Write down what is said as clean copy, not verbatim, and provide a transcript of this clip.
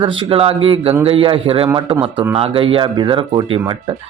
ಕಾರ್ಯದರ್ಶಿಗಳಾಗಿ ಗಂಗಯ್ಯ ಹಿರೇಮಠ್ ಮತ್ತು ನಾಗಯ್ಯ ಬಿದರಕೋಟಿ ಮಠ್.